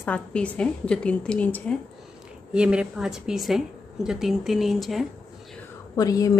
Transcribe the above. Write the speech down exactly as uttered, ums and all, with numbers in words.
सात पीस हैं जो तीन तीन इंच है। ये मेरे पाँच पीस हैं जो तीन तीन इंच है। और ये।